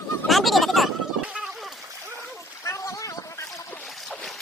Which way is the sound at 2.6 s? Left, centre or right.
Left.